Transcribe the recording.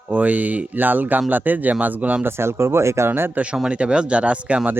ওই লাল গামলাতে যে মাছগুলো আমরা সেল করব এই কারণে। তো সম্মানিত ভিউয়ার্স, যারা আজকে আমাদের